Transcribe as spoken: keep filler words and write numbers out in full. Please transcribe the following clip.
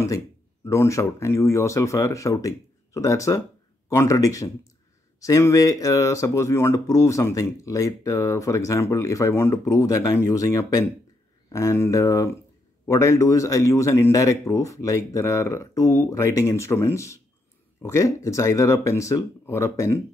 Something, don't shout, and you yourself are shouting. So that's a contradiction. Same way, uh, suppose we want to prove something, like uh, for example, if I want to prove that I'm using a pen, and uh, what I'll do is I'll use an indirect proof, like there are two writing instruments. Okay, it's either a pencil or a pen.